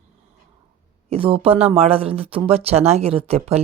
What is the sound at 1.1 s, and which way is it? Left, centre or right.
Speech, centre.